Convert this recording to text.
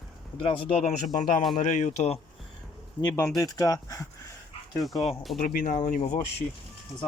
Od razu dodam, że bandama na ryju to nie bandytka, tylko odrobina anonimowości.